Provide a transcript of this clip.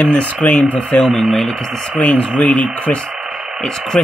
The screen for filming really, because the screen's really crisp. It's crisp.